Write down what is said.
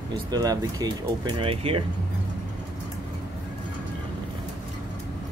You still have the cage open right here.